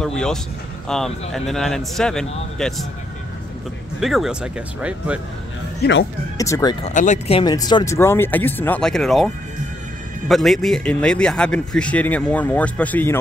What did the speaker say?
Wheels, and the 997 gets the bigger wheels, I guess, right? But, you know, it's a great car. I like the Cayman. It started to grow on me. I used to not like it at all, but lately I have been appreciating it more and more, especially, you know,